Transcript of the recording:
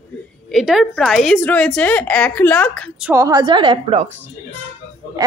এটার প্রাইস রয়েছে 1,06,000 অ্যাপ্রক্স।